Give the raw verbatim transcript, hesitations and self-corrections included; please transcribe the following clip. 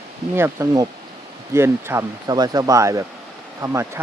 เงียบสงบ เย็นฉ่ำสบายๆแบบธรรมชาติ.